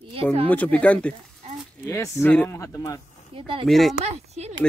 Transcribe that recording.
Con mucho picante. Y eso mire, vamos a tomar. Mire, más chile.